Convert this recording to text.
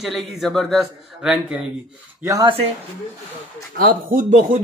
चलेगी, ज़बरदस्त रन करेगी। यहाँ से आप खुद ब खुद।